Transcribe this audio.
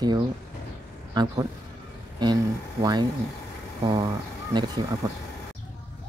Output and Y for negative output.